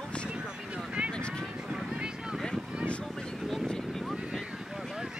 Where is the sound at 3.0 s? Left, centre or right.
Centre.